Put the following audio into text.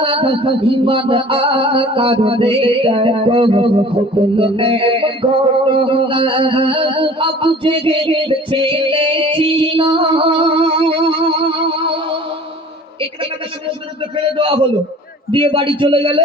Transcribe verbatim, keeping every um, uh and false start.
ইমান আর কারণে দেখো ঘটল এমন ঘটনা। আবু জেহেল ছেলে ছিল। ইকরামাকে সমুদ্রের মধ্যে ফেলে দেওয়া হলো, দিয়ে বাড়ি চলে গেল।